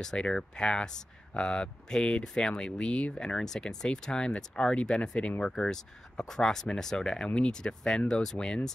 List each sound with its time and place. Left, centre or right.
0.0 s speech: centre